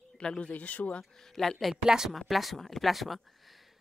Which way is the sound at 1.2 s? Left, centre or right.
Centre.